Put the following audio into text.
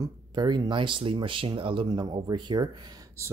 Very nicely machined aluminum over here.